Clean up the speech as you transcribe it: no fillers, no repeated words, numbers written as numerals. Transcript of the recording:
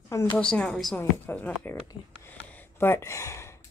I've been posting that recently because it's my favorite game. But.